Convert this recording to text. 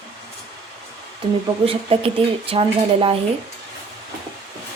तुम्ही बघू शकता किती छान झालेला आहे.